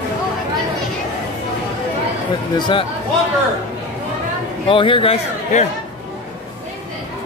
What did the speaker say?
What is that? Oh, here, guys. Here.